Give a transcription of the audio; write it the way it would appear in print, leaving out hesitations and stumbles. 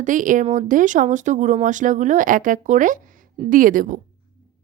এর মধ্যে সমস্ত গুঁড়ো মশলাগুলো এক এক করে দিয়ে দেব।